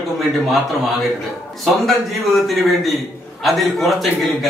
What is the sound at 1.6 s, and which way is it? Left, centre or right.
A man's voice, centre.